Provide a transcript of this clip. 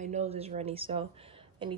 My nose is runny, so I need.